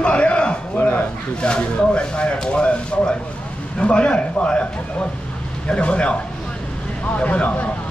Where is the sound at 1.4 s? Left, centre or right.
Centre.